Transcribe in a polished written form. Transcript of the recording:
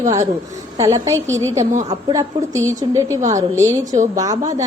వారు. తలపై కిరీటము అప్పుడప్పుడు తీయుచుండెడివారు. లేనిచో బాబా.